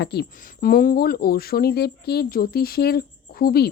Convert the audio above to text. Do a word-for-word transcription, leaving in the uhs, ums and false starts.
থাকি। মঙ্গল ও শনিদেবকে জ্যোতিষের খুবই।